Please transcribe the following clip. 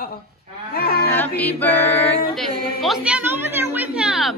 Happy birthday. Go stand over there with him.